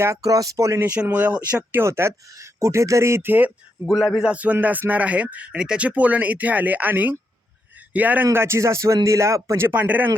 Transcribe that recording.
या क्रॉस पॉलिनेशनमुळे शक्य होतात. कुठेतरी इथे गुलाबी जास्वंद असणार आहे आणि त्याचे पोलन इथे आले आणि या रंगाची जास्वंदीला, म्हणजे पांढऱ्या रंग.